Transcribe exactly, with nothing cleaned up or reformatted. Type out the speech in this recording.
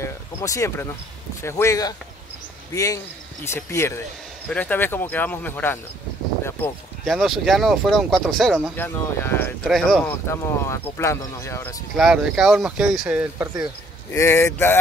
Como siempre, ¿no? Se juega bien y se pierde. Pero esta vez como que vamos mejorando, de a poco. Ya no, ya no fueron cuatro cero, ¿no? Ya no, ya tres dos. Estamos, estamos acoplándonos ya ahora sí. Claro, ¿y acá Olmos qué dice el partido? Eh,